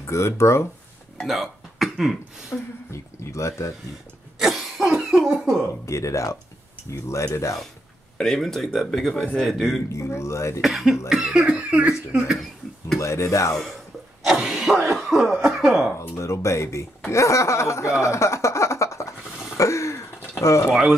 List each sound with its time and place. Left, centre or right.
0.0 s speech: left
1.2 s speech: centre
2.9 s speech: left
4.4 s cough: centre
5.1 s a sound: centre
5.9 s speech: left
8.2 s speech: centre
9.9 s speech: left
10.6 s speech: centre
13.0 s speech: left
14.2 s a sound: centre
15.0 s cough: centre
16.0 s speech: left
17.1 s a sound: left